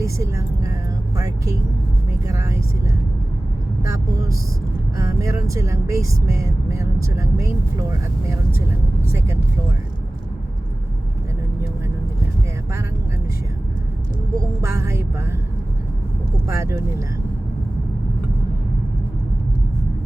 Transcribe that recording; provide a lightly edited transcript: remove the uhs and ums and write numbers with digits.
Silang parking, may garahe sila. Tapos, meron silang basement, meron silang main floor, at meron silang second floor. Ganun yung ano nila. Kaya parang ano siya, yung buong bahay ba, okupado nila.